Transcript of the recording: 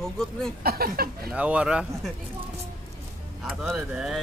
Hugot ni. Tanawa ra. Ato na day.